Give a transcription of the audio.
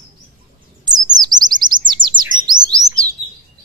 (no speech)